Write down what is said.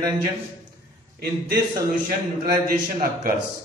In this solution, neutralization occurs.